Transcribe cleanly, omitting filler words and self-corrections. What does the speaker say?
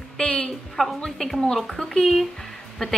They probably think I'm a little kooky, but